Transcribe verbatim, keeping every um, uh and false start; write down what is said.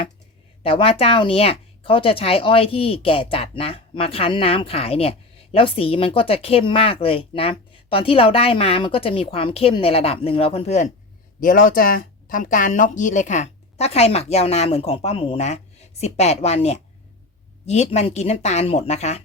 แต่ว่าเจ้าเนี้ยเขาจะใช้อ้อยที่แก่จัดนะ มาคั้นน้ำขายเนี่ย แล้วสีมันก็จะเข้มมากเลยนะ ตอนที่เราได้มามันก็จะมีความเข้มในระดับหนึ่งแล้วเพื่อนๆ เดี๋ยวเราจะทำการน็อกยีสต์เลยค่ะ ถ้าใครหมักยาวนานเหมือนของป้าหมูนะ สิบแปด วันเนี่ย ยีสต์มันกินน้ำตาลหมดนะคะ